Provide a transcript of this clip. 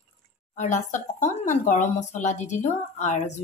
আৰু লাষ্টত অকণমান গৰম মছলা দি দিলোঁ আৰু।